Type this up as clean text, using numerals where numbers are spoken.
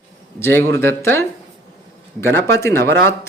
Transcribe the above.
Jaya Gurudatta. Ganapati.